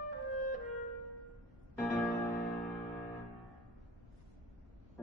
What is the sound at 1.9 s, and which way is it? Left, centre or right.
Music, centre.